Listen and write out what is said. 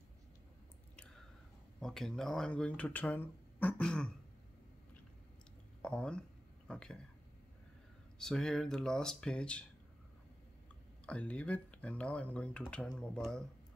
Okay, now I'm going to turn on. Okay, so here the last page, I leave it, and now I'm going to turn mobile.